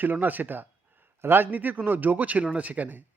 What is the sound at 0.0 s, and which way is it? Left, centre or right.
Speech, right.